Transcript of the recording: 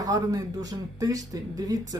Гарний дуже тиждень. Дивіться.